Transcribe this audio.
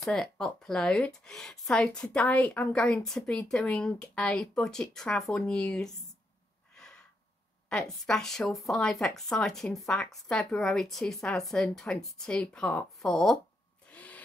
To upload. So today I'm going to be doing a budget travel news special, 5 exciting facts, February 2022 part 4.